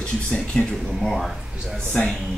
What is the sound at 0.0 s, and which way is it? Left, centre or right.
Speech, left.